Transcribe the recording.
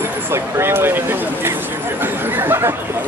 It's like Korean lady.